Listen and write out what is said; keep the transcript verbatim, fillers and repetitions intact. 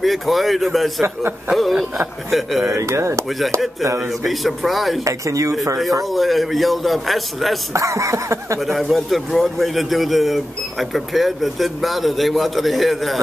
Very good. Was a hit there. You'll be surprised. And can you, for, they, they for all uh, yelled up, Essen, Essen. When I went to Broadway to do the, I prepared, but it didn't matter. They wanted to hear that.